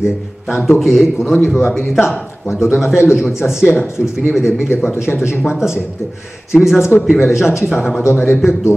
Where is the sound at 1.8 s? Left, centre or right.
Left.